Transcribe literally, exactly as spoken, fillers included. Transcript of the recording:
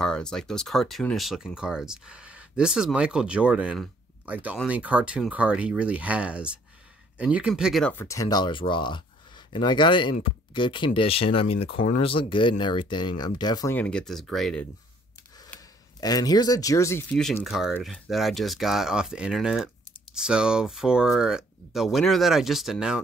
Cards, like those cartoonish looking cards. This is Michael Jordan, like the only cartoon card he really has. And you can pick it up for ten dollars raw. And I got it in good condition. I mean, the corners look good and everything. I'm definitely gonna get this graded. And here's a Jersey Fusion card that I just got off the internet. So for the winner that I just announced,